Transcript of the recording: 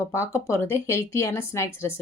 பார்க்க போகிறது ஹெல்த்தியான ஸ்நாக்ஸ் ரெசிபி.